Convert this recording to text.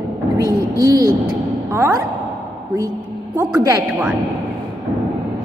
We eat or we cook that one.